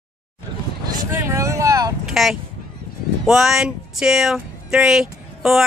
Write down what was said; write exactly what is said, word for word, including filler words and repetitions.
Scream really loud. Okay. One, two, three, four.